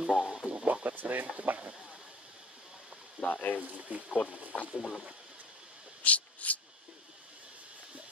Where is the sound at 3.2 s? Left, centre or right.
Left.